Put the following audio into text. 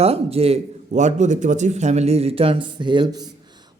যে ওয়ার্ডগুলো দেখতে পাচ্ছি, family, Returns, helps.